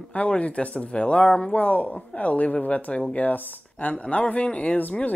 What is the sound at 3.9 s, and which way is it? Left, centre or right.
Speech, left.